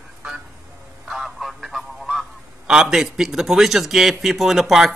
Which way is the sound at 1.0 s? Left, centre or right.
Centre.